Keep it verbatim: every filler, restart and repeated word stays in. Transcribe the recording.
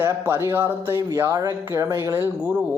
பரிகாரத்தை வியாழக்கிழமைகளில் குரு.